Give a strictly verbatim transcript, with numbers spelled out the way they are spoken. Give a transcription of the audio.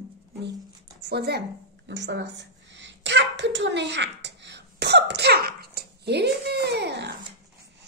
Me. For them, not for us. Cat put on a hat. Pop cat! Yeah!